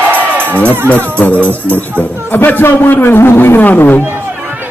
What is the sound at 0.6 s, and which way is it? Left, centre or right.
Speech, left.